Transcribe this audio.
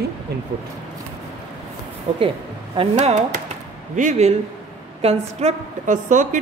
Input. Okay, and now we will construct a circuit.